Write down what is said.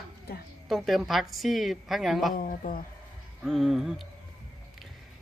จ้ะ ต้องเติมผักซี่ผักหยังบ่ บ่ บ่ อืม